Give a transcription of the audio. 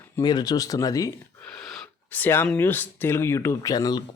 మీరు చూస్తున్నది Shyam news Telugu YouTube channel.